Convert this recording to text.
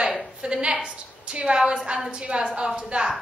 For the next 2 hours and the 2 hours after that,